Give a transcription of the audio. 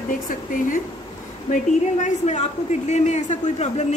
देख सकते हैं। मटेरियल वाइज में आपको किडले में ऐसा कोई प्रॉब्लम नहीं।